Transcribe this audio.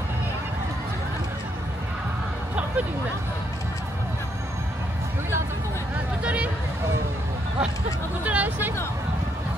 저 앞에도 있네. 여기다 뚜뚜리. 뚜뚜리 아저씨.